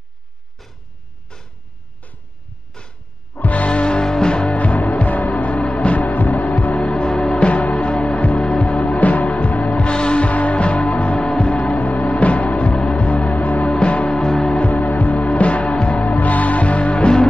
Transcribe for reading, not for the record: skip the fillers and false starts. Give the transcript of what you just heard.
(no speech)